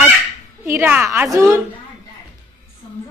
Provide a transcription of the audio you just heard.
इरा. अजून?